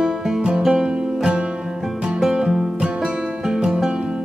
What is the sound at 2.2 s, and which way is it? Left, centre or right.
Music, centre.